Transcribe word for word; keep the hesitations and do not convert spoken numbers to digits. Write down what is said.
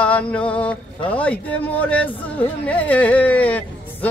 Haide more zâne.